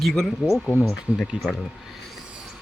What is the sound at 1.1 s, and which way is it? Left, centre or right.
Speech, right.